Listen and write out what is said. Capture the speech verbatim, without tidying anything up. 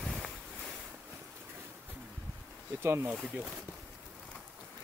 It's on uh, video.